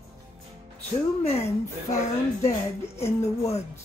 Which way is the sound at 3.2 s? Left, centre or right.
Left.